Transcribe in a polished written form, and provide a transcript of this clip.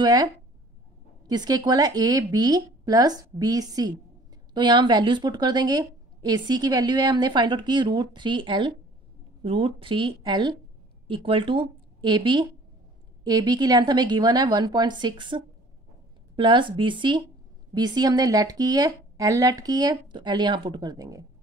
है किसके इक्वल है, AB plus BC। तो यहाँ हम वैल्यूज पुट कर देंगे। AC की वैल्यू है हमने फाइंड आउट की √3L, √3L equal to AB, AB की लेंथ हमें गिवन है 1.6 plus BC, BC हमने लेट की है, L late की है, तो L यहाँ पुट कर देंगे।